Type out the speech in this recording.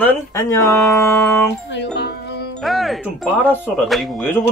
안녕. 안녕. 좀 빨았어라. 나 이거 왜 접어?